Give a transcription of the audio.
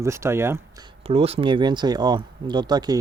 Wystaje. Plus mniej więcej o do takiej